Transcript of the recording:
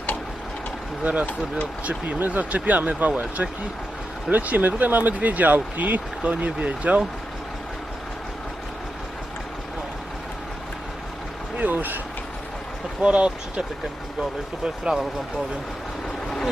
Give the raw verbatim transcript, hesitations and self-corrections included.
Zaraz sobie odczepimy, zaczepiamy wałeczek i lecimy. Tutaj mamy dwie działki, kto nie wiedział. O. I już. Podpora od przyczepy kempingowej, super sprawa, wam powiem.